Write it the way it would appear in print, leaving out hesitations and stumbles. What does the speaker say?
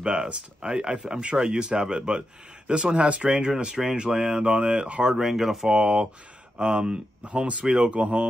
Best. I'm sure I used to have it, but this one has Stranger in a Strange Land on it, Hard Rain Gonna Fall, Home Sweet Oklahoma.